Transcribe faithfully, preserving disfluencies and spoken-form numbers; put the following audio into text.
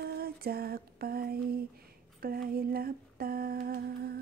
จากไป ไกลลับตา